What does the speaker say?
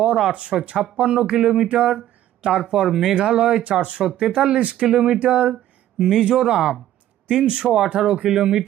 856 kilometre, তারপর Meghalaya 443 kilometre, Mizoram 318 kilometre.